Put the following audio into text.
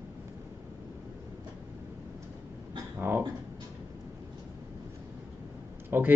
好，OK。